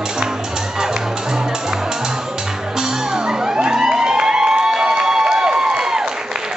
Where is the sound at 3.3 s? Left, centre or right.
Centre.